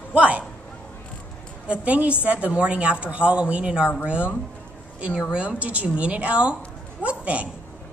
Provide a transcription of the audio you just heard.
What? The thing you said the morning after Halloween in our room, in your room, did you mean it, Elle? What thing?